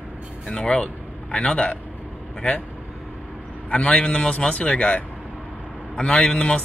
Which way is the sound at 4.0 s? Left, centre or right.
Left.